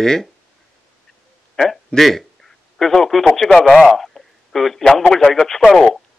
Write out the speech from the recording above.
네. 네? 네. 그래서 그 독지가가 그 양복을 자기가 추가로